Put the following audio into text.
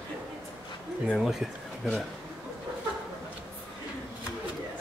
And then look at, we got a.